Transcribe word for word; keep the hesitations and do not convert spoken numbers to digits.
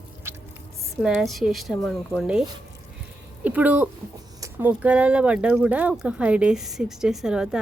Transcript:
Smash చేసినాం అనుకోండి, ఇప్పుడు మొక్కలలో పడ్డా కూడా ఒక five days six days తర్వాత.